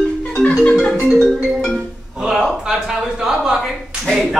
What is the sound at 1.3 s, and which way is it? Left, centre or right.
Music, centre.